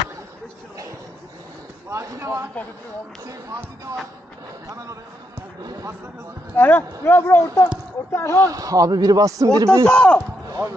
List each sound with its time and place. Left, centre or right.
1.9 s speech: right
5.6 s a man's voice: right
6.5 s speech: left
8.5 s a man's voice: right
8.9 s a man's voice: right
9.8 s speech: centre